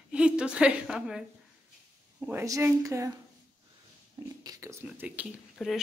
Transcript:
I tutaj mamy łazienkę, jakieś kosmetyki, prysznic.